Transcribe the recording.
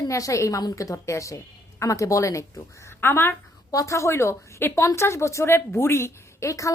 নেশায় এই মামুনকে ধরতে আসে? আমাকে বলেন একটু। আমার কথা হইল, এই 50 বছরের বুড়ি এই খালা।